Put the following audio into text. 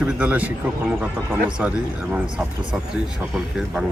বিশ্ববিদ্যালয়ের শিক্ষক, কর্মকর্তা, কর্মচারী এবং ছাত্রছাত্রী সকলকে বাংলা।